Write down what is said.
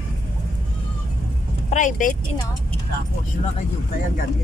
Private, you know. Ako sila kay Yuta yan gani.